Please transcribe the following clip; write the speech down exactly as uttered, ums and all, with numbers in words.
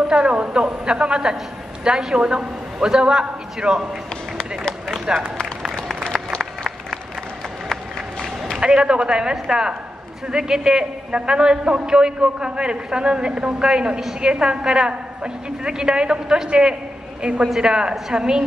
太郎と仲間たち代表の小沢一郎、失礼いたしました。ありがとうございました。続けて中野の教育を考える草の根の会の石毛さんから、引き続き代読としてこちら社民。